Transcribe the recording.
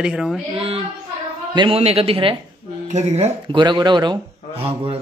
दिख रहा हूँ मैं? मेरे मुंह में मेकअप दिख रहा है? क्या दिख रहा है? गोरा गोरा हो रहा हूँ। हाँ गोरा।